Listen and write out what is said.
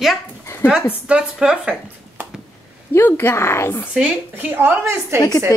Yeah, that's perfect. You guys. See, he always takes it.